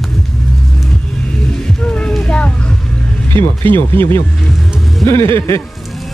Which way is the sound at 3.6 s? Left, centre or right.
Left.